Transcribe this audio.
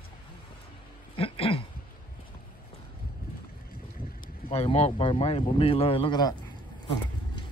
ໃບໝອກໃບໄມ້ບໍ່ມີເລີຍ. Look at that.